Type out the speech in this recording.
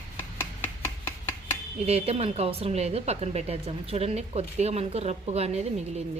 ఇదైతే మనకు అవసరం లేదు, పక్కన పెట్టేద్దాము. చూడండి, కొద్దిగా మనకు రప్పుగా అనేది మిగిలింది.